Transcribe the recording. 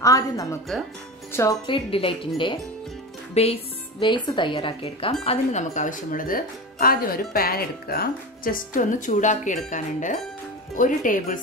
ആദ്യം നമുക്ക് chocolate ഡിലൈറ്റിന്റെ base തയ്യാറാക്കിയെടുക്കാം. അതിന് നമുക്ക് ആവശ്യമുള്ളത് ആദ്യം ഒരു പാൻ എടുക്കുക. ജസ്റ്റ് ഒന്ന് ചൂടാക്കിയെടുക്കാനുണ്ട്. 1 ടേബിൾ